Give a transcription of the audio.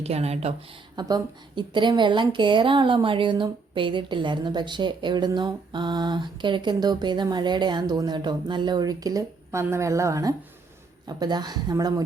കേട്ടോ. അപ്പം ഇത്രയും വെള്ളം കയറാനുള്ള മഴയൊന്നും പെയ്തിട്ടില്ലായിരുന്നു. പക്ഷേ എവിടുന്നോ കിഴക്കെന്തോ പെയ്ത മഴയുടെയാണെന്ന് തോന്നുന്നു കേട്ടോ. നല്ല ഒഴുക്കിൽ വന്ന വെള്ളമാണ്. അപ്പോൾ ഇതാ നമ്മുടെ.